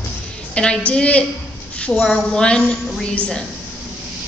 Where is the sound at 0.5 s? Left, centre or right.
Centre.